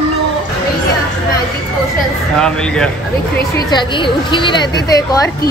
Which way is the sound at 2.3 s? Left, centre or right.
Centre.